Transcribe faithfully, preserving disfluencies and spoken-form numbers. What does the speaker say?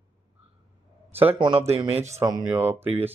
Select one of the image from your previous.